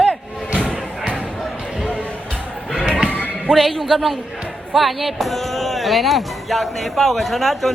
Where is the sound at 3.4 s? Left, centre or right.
Centre.